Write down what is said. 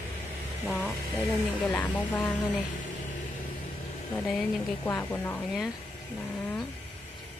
Đó, đây là những cái lá màu vàng này này. Và đây là những cái quả của nó nhá. Đó.